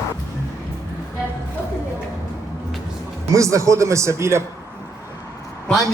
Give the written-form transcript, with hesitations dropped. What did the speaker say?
Ми знаходимося біля.